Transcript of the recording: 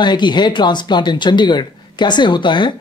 है कि hair transplant in Chandigarh कैसे होता है।